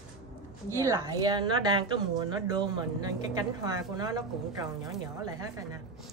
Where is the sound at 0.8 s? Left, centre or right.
Centre.